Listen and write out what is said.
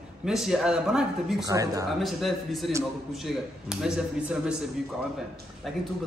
Meeshii aada banaanka ta biyo kusoo Maqaayadda. Meesha daa fadhiisanayn oo kale kuu sheegay, meesha fadhiisana, meesha biyo ku caban, faham, laakiin tuubada.